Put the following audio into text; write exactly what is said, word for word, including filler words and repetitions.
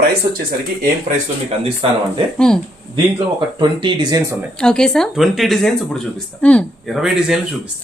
Price వచ్చేసరికి ఏం price లో మీకు అందిస్తాను అంటే, దీంట్లో ఒక ట్వంటీ డిజైన్స్ ఉన్నాయి. Okay sir. Twenty designs ఇప్పుడు చూపిస్తాను, ఇరవై డిజైన్లు చూపిస్తాను.